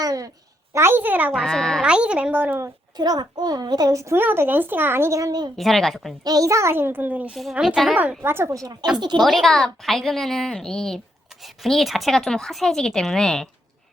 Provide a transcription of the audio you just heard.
라이즈라고 아시나요? 라이즈 멤버로 들어갔고 일단 여기서 두 명은 또 NCT가 아니긴 한데 이사를 가셨군요. 예, 이사 가시는 분들이시고 아무튼 한번 맞춰보시라. NCT 드림. 머리가 밝으면은 이 분위기 자체가 좀 화사해지기 때문에.